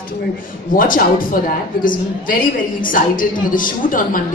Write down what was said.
To watch out for that because I'm very, very excited for the shoot on Monday.